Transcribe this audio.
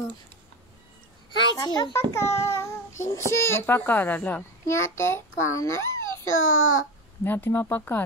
Պակա, պակա։ Ինչի։ Դե պակա արա, լավ։ Մի հատ էլ կանեմ։ Մի հատ հիմա պակա։